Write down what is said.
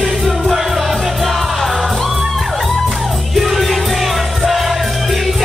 It's the word of the. You.